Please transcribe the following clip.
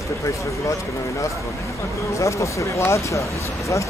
Pa istraživačko novinarstvo. Zašto se plaća? Zašto